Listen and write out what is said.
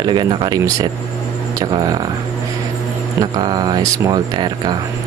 Talaga naka rim set tsaka naka small tire ka.